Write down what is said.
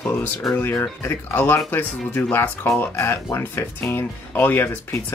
Close earlier. I think a lot of places will do last call at 1:15. All you have is pizza.